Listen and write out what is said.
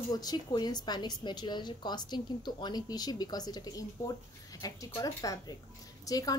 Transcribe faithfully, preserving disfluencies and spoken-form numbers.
বলছি, Korean spandex মেটেরিয়ালের costing কিন্তু অনেক বেশি, because এটা একটা ইম্পোর্ট একটি করা ফ্যাব্রিক, যে কারণে।